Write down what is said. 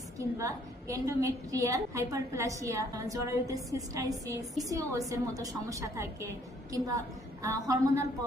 কিংবা endometrial hyperplasia, জরায়ুতে সিস্টাইসিস, PCOS এর মতো সমস্যা থাকে, কিংবা হরমোনাল।